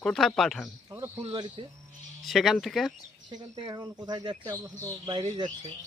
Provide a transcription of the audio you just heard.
কোথায় পাঠান? আমরা ফুলবাড়িতে। সেখান থেকে? সেখান থেকে এখন কোথায় যাচ্ছে, আমরা তো বাইরেই যাচ্ছে।